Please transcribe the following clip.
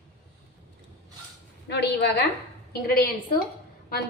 ನೋಡಿ, ಇವಾಗ ಇಂಗ್ರೀಡಿಯೆಂಟ್ಸು. ಒಂದು.